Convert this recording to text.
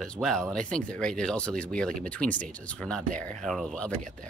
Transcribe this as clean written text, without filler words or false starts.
As well. And I think that, right, there's also these weird, like, in between stages. We're not there. I don't know if we'll ever get there.